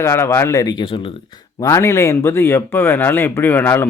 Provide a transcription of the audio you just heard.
கால வானிலை அறிக்கை சொல்லுது. வானிலை என்பது எப்போ வேணாலும் எப்படி வேணாலும்.